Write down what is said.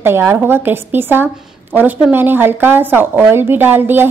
तैयार होगा क्रिस्पी सा। और उस पर मैंने हल्का सा ऑयल भी डाल दिया।